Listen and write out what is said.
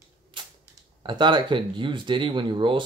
I thought I could use Diddy when you roll